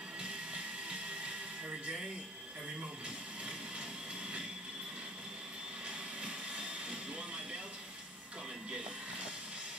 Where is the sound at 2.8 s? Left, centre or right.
Right.